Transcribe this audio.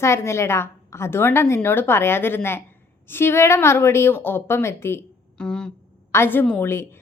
ആയിരുന്നില്ലേടാ, അതുകൊണ്ടാ നിന്നോട് പറയാതിരുന്നേ. ശിവയുടെ മറുപടിയും ഒപ്പമെത്തി. അജു മൂളി.